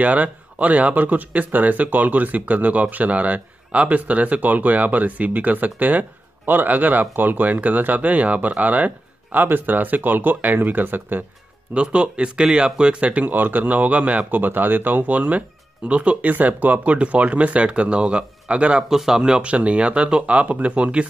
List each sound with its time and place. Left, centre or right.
0.0 s speech: right
11.7 s speech: right
13.1 s speech: right
18.9 s speech: centre